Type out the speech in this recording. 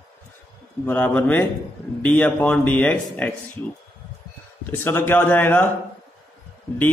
बराबर में d upon d x x cube. तो इसका तो क्या हो जाएगा, d।